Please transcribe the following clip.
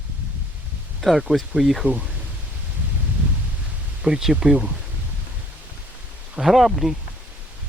Так, ось поїхав, причепив граблі.